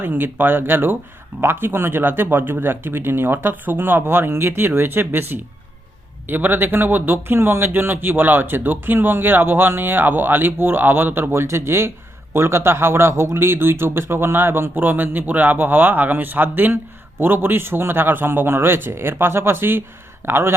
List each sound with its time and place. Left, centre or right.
0.0 s a man's voice: right